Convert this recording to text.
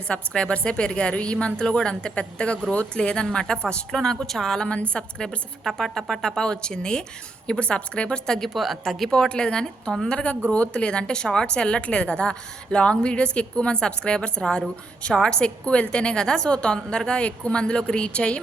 సబ్స్క్రైబర్సే పెరిగారు. ఈ మంత్లో కూడా అంతే పెద్దగా గ్రోత్ లేదనమాట. ఫస్ట్లో నాకు చాలామంది సబ్స్క్రైబర్స్ టపా టపా టపా వచ్చింది. ఇప్పుడు సబ్స్క్రైబర్స్ తగ్గిపోవట్లేదు కానీ తొందరగా గ్రోత్ లేదు. అంటే షార్ట్స్ వెళ్ళట్లేదు కదా, లాంగ్ వీడియోస్కి ఎక్కువ మంది సబ్స్క్రైబర్స్ రారు, షార్ట్స్ ఎక్కువ వెళ్తేనే కదా. సో తొందరగా ఎక్కువ మందిలోకి రీచ్ అయ్యి.